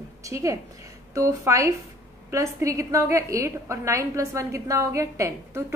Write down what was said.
ठीक है, तो 5 प्लस 3 कितना हो गया 8, और 9 प्लस 1 कितना हो गया 10। तो।